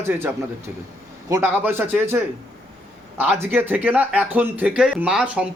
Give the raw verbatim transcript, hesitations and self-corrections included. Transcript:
চেয়েছে আপনাদের থেকে? কোনো টাকা পয়সা চেয়েছে? আজকে থেকে না, এখন থেকে মা।